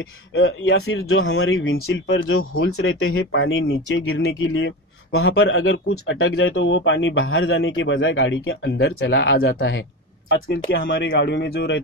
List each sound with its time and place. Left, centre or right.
0.3 s speech: left